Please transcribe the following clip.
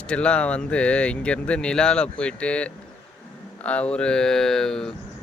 எல்லாம் வந்து இங்கேருந்து நிலாவில் போயிட்டு ஒரு.